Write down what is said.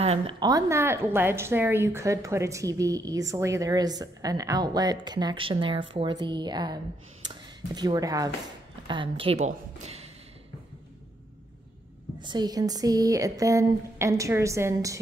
On that ledge there, you could put a TV easily. There is an outlet connection there for the, if you were to have cable. So you can see it then enters into